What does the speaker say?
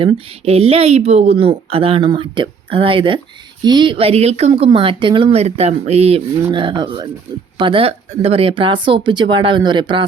എല്ലായി പോകുന്നു, അതാണ് മാറ്റം. അതായത് ഈ വരികൾക്ക് നമുക്ക് മാറ്റങ്ങളും വരുത്താം. ഈ എന്താ പറയുക, പ്രാസം ഒപ്പിച്ച് പാടാമെന്ന് പറയും.